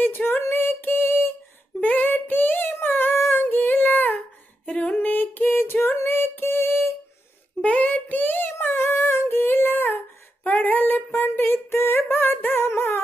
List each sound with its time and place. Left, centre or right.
0.0 s female singing: left
1.8 s female singing: left
4.6 s a sound: left
4.9 s singing: left
7.6 s female singing: left
10.4 s a sound: left
12.6 s music: left